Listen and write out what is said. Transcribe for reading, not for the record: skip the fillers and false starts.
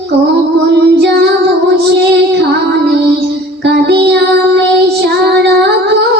কখন যাব সেখানে, কাঁদি আমি সারাক্ষণ।